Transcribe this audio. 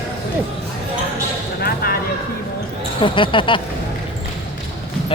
ชนะตาเดียวขี้โม้